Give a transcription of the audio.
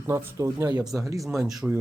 15-го дня я взагалі зменшую.